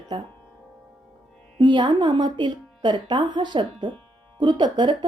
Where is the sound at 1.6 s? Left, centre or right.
Right.